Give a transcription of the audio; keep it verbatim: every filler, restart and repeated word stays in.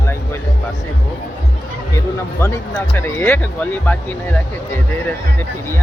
Line બોલે પાસે હો એનું નામ બની જ ના કરે, એક ગલી બાકી નહીં રાખે. જે જે રહેશે તે ફિરિયા.